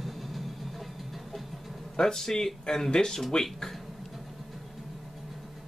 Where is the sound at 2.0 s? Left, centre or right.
Centre.